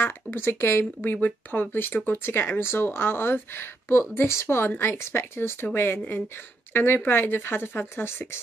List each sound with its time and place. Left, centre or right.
0.0 s speech: left